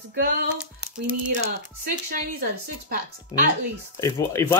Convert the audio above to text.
Let's go. We need 6 shinies out of 6 packs, at least. If